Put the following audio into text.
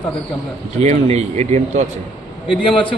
তাদেরকে আমরা ডিএম নেই, এডিএম তো আছে। এডিএম আছে।